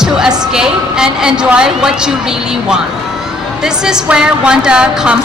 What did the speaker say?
To escape and enjoy what you really want. This is where Wonda comes.